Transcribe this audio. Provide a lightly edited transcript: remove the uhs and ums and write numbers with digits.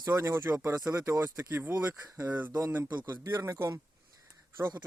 Сьогодні хочу його переселити ось такий вулик з донним пилкозбірником. Що хочу